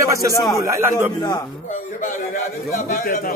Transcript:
Pase sou nou la, e la n dòmi.